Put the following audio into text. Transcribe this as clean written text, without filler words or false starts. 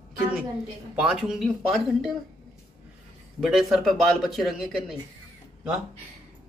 कितनी? घंटे में। 5 उंगली में 5 घंटे में? बेटे सर पे बाल बचे रहेंगे कि नहीं? हाँ।